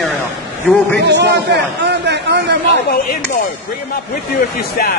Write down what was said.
Area. You will be disqualified. Elbow in, Mo. Bring him up with you if you stab.